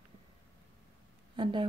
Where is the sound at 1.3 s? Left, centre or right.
Right.